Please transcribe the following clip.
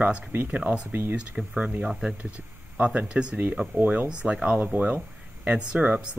Spectroscopy can also be used to confirm the authenticity of oils like olive oil and syrups